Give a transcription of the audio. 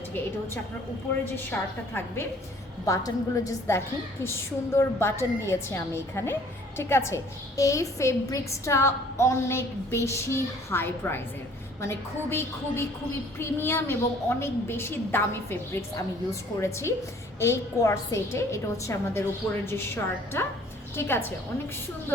ঠিক আছে, এটা হচ্ছে আপনার উপরে যে শার্টটা থাকবে, বাটনগুলো জাস্ট দেখেন কি সুন্দর বাটন দিয়েছে আমি এখানে, ঠিক আছে। এই ফেব্রিক্সটা অনেক বেশি হাই প্রাইসের, মানে খুবই খুবই খুবই প্রিমিয়াম এবং অনেক বেশি দামি ফেব্রিক্স আমি ইউজ করেছি এই কোয়ারসেটে। এটা হচ্ছে আমাদের উপরের যে শার্টটা, ঠিক আছে, অনেক সুন্দর।